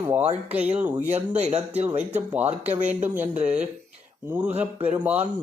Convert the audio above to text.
வாழ்க்கையில் உயர்ந்த இடத்தில் வைத்து பார்க்க வேண்டும் என்று முருகப்பெருமான்.